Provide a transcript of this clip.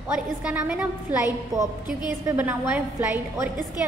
और इसका नाम है ना फ्लाइट पॉप, क्योंकि इस पे बना हुआ है फ्लाइट। और इसके